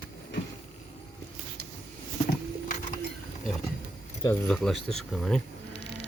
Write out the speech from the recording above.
Evet. Biraz uzaklaştır kamerayı.